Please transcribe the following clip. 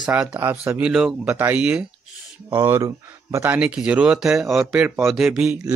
साथ आप सभी लोग बताइए और बताने की ज़रूरत है और पेड़ पौधे भी।